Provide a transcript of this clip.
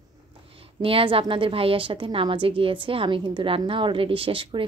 নিয়াজ আপনাদের ভাইয়ার সাথে নামাজে গিয়েছে, আমি কিন্তু রান্না অলরেডি শেষ করে